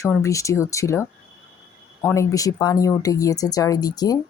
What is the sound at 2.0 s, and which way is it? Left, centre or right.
Speech, centre.